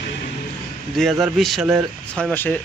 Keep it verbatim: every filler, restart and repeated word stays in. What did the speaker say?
দুই হাজার বিশ সালের ছয় মাসে।